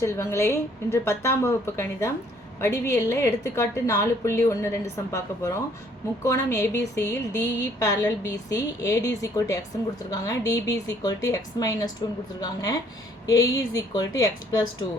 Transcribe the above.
செல்வங்களே, இன்று 10ஆம் வகுப்பு கணிதம் வடிவியலில் எடுத்துக்காட்டு 4.12 சம் பார்க்க போகிறோம். முக்கோணம் ஏபிசியில் DE parallel BC, AD is equal to எக்ஸ்ன்னு கொடுத்துருக்காங்க. DP is equal to x minus 2ன்னு கொடுத்துருக்காங்க. AE is equal to x plus 2.